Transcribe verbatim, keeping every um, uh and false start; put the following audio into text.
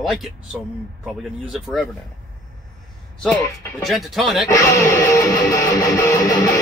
I like it, so I'm probably gonna use it forever now. So, the Gentatonic.